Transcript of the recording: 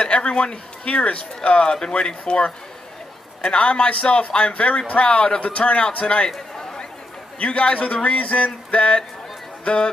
That everyone here has been waiting for. And I myself, I am very proud of the turnout tonight. You guys are the reason that the